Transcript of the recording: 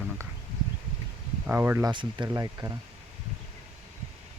नका. आवडला असेल तर लाईक करा.